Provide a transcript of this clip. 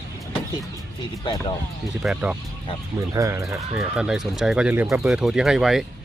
48 ดอก 48 ดอก ครับ 15,000นะฮะเนี่ยท่านใดสนใจก็อย่าลืมครับเบอร์โทรที่ให้ไว้